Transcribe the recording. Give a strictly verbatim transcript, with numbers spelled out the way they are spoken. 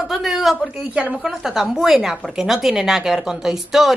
Montón de dudas porque dije, a lo mejor no está tan buena, porque no tiene nada que ver con Toy Story.